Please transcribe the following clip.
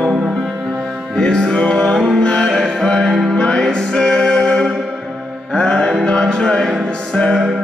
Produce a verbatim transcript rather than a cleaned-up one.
Is the one that I find myself. I'm not trying to sell.